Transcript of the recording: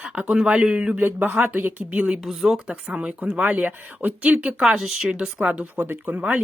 А конвалію люблять багато, як і білий бузок, так само і конвалія. От тільки кажуть, що й до складу входить конвалія.